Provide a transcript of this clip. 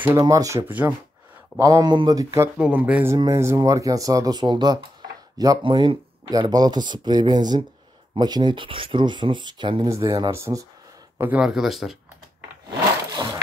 Şöyle marş yapacağım. Aman bunda dikkatli olun. Benzin varken sağda solda yapmayın. Yani balata spreyi, benzin, makineyi tutuşturursunuz. Kendiniz de yanarsınız. Bakın arkadaşlar.